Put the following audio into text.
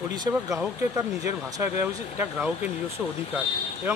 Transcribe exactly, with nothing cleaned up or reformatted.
পরিষেবা গ্রাহককে তার নিজের ভাষায় দেওয়া উচিত, এটা গ্রাহকের নিজস্ব অধিকার এবং।